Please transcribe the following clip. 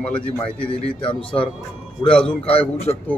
मला जी माहिती दिली त्यानुसार पुढे अजून काय होऊ शकतो.